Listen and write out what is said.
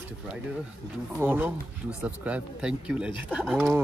Rider, do follow, do subscribe. Thank you, legend. Oh.